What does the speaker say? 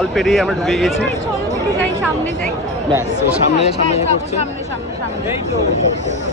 পেরিয়ে আমরা ঢুকে গেছি। চলো যাই, সামনে যাই। ব্যাস, ওই সামনে সামনে করছে। সামনে সামনে সামনে।